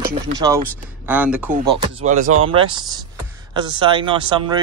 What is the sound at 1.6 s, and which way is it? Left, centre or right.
Speech, centre.